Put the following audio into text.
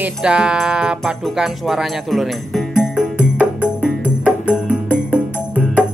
Kita padukan suaranya dulu nih.